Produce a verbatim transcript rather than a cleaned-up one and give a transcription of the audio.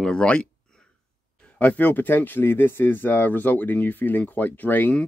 A right. I feel potentially this has uh, resulted in you feeling quite drained.